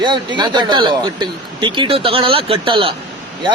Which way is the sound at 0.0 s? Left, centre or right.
Centre.